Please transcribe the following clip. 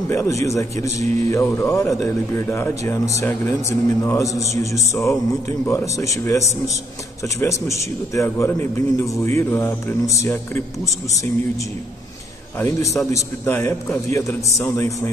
Belos dias aqueles de aurora da liberdade a anunciar grandes e luminosos dias de sol, muito embora só tivéssemos tido até agora neblina e nevoeiro a prenunciar crepúsculos sem meio-dia. Além do estado do espírito da época, havia a tradição da influência.